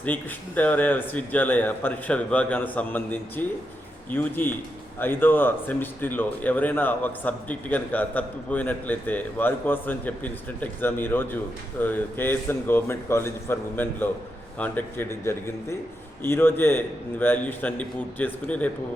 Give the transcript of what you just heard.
శ్రీకృష్ణదేవరాయ విశ్వవిద్యాలయ పరీక్ష విభాగానికి సంబంధించి యూజీ 5వ సెమిస్టర్లో ఎవరైనా ఒక సబ్జెక్ట్ కనుక తప్పిపోయినట్లయితే వారి కోసం చెప్పి ఇన్స్టెంట్ ఎగ్జామ్ ఈరోజు KSN government college for ఉమెన్లో contact చేయడం జరిగింది. ఈరోజే వాల్యూషన్ అన్నీ పూర్తి చేసుకుని రేపు.